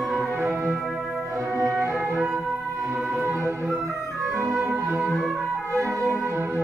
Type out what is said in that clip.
(no speech)